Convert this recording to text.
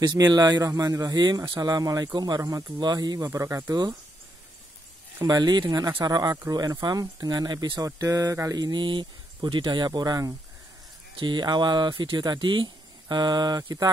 Bismillahirrahmanirrahim. Assalamualaikum warahmatullahi wabarakatuh. Kembali dengan Aksaro Agro and Farm dengan episode kali ini budidaya porang. Di awal video tadi kita